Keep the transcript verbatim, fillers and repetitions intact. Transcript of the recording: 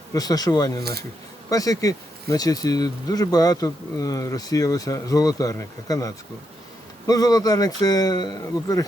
Розташування наших пасіки, значить, дуже багато е, розсіялося золотарника канадського. Ну, золотарник — це, во-первых,